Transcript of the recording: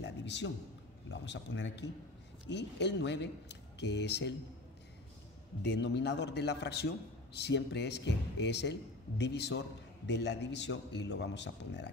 La división. Lo vamos a poner aquí. Y el 9, que es el denominador de la fracción, siempre es que es el divisor de la división y lo vamos a poner aquí.